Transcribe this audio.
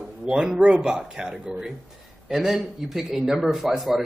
One robot category, and then you pick a number of Flyswatters.